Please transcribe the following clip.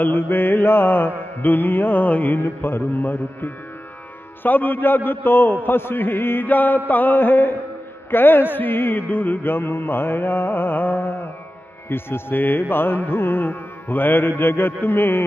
अलबेला दुनिया इन पर मरती। सब जग तो फंस ही जाता है, कैसी दुर्गम माया। किससे बांधूं वैर जगत में।